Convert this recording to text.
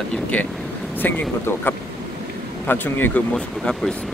이렇게 생긴 것도 파충류의 그 모습을 갖고 있습니다.